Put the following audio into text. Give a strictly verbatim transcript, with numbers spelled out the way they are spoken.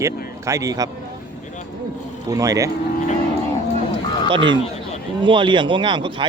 จ็ดขายดีครับ ปูน้อยเด้ ตอนนี้ งัวเลี้ยงงัวงามเขาขาย